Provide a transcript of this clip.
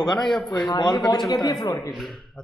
होगा ना, ये वॉल पे भी हाँ, ये वॉल के भी चलता है? फ्लोर के भी है।